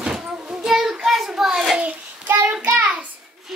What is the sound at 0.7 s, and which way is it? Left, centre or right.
Child singing, centre.